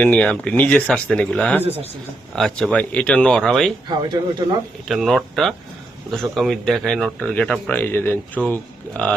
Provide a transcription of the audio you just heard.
নিয়ে আপনি নিজে ছাড়ছেন এগুলা? হ্যাঁ। নিজে ছাড়ছি। আচ্ছা ভাই, এটা নর? হ্যাঁ ভাই? হ্যাঁ, ওইটা নর। এটা নটটা দর্শক আমি দেখাই নটটার গেট আপটা। এই যে দেন চোখ।